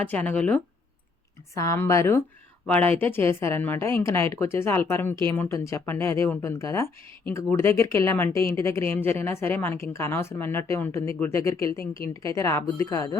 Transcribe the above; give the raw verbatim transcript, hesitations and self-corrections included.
శనగలు, సాంబారు, వడ అయితే చేశారనమాట. ఇంకా నైట్కి వచ్చేసి అల్పారం ఇంకేముంటుంది చెప్పండి, అదే ఉంటుంది కదా. ఇంకా గుడి దగ్గరికి వెళ్ళామంటే ఇంటి దగ్గర ఏం జరిగినా సరే మనకి ఇంకా అనవసరం అన్నట్టే ఉంటుంది. గుడి దగ్గరికి వెళ్తే ఇంక ఇంటికైతే రాబుద్ది కాదు.